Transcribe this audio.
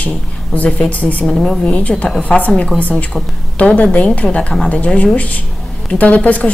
Os efeitos em cima do meu vídeo, eu faço a minha correção de cor toda dentro da camada de ajuste. Então, depois que eu